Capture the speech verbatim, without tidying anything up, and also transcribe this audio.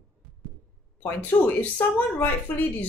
Point two, if someone rightfully